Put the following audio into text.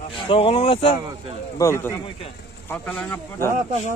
Sog' bo'linglar. Bo'ldi.